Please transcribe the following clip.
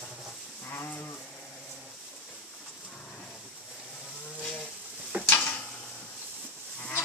(no speech)